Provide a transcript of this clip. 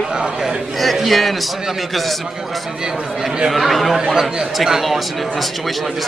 Yeah, in a sense, I mean, because it's important. Like, you know what I mean? You don't want to take a loss in a situation like this.